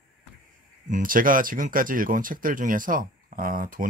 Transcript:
제가 지금까지 읽어온 책들 중에서 돈.